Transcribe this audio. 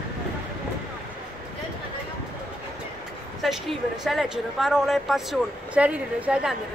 Sai scrivere, sai leggere, parole e passione, sai ridere, sai piangere.